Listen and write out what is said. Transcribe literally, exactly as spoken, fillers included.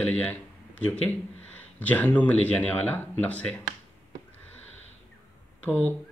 चले जाएं, जो कि जहन्नुम में ले जाने वाला नफ्स है। तो।